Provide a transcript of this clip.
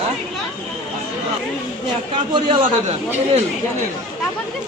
কাপড়ই আলাদা এটা।